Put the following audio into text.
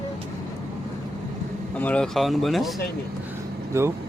અમારે ખાવાનું બને. જોવું.